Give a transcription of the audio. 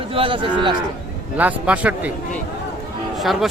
2000 last. Last 62। সর্ব।